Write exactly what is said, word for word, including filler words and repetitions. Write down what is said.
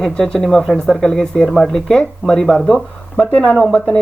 ಹೆಚ್ಚೆಚ್ಚು ನಿಮ್ಮ friend ಸರ್ಕಲ್ಗೆ share ಮಾಡಲಿಕ್ಕೆ ಮರಿಬಾರ್ದು. ಮತ್ತು ನಾನು ಒಂಬತ್ತನೇ.